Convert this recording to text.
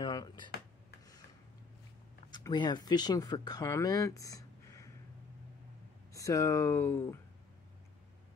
We have fishing for comments. So